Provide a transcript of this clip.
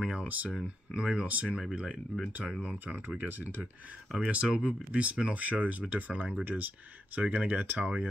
Out soon. No, maybe not soon, maybe late, mid-term, long term until we get season 2. Yeah, so it'll be spin-off shows with different languages. So you're gonna get Italian.